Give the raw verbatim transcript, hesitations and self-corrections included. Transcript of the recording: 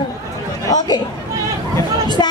Okay.